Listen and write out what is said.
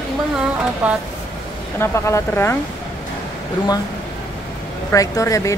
Mahal Alphard. Kenapa kalah terang? Rumah proyektor ya beda.